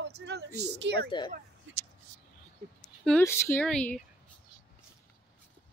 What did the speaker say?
It's another scary What the? Ooh, scary.